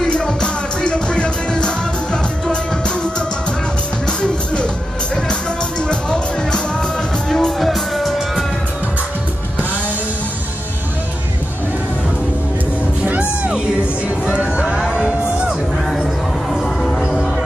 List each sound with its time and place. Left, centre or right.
0.0 s music: left
7.2 s music: centre
14.3 s a sound: right